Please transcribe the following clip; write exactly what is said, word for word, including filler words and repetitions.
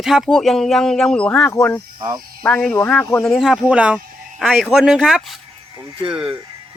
ท่าผู้ยังยังยังอยู่ห้าคน ครับ บางยังอยู่ห้าคนตอนนี้ท่าผู้เราอ่าอีกคนนึงครับ ผมชื่อ